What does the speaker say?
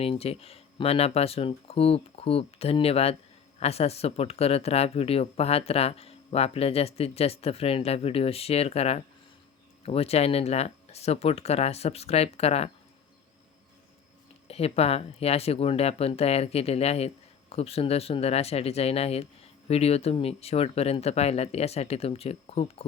मनापासून खूप खूप धन्यवाद. असाच सपोर्ट करत राहा, व्हिडिओ पाहत राहा व आपल्या जास्तीत जास्त फ्रेंडला व्हिडिओ शेअर करा व चॅनलला सपोर्ट करा, सबस्क्राईब करा. हे पहा, हे असे गोंडे आपण तयार केलेले आहेत. खूप सुंदर सुंदर अशा डिझाईन आहेत. व्हिडिओ तुम्ही शेवटपर्यंत पाहिलात यासाठी तुमचे खूप खूप.